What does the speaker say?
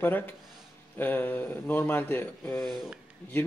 Yaparak normalde 20